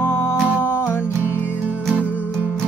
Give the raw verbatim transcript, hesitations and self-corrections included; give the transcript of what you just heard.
On you.